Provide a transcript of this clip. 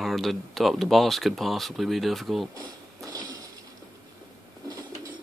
Hard. The boss could possibly be difficult.